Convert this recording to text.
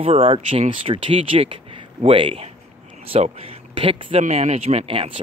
Overarching strategic way. So pick the management answer.